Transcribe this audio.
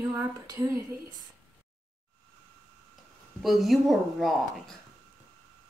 New opportunities. Well, you were wrong.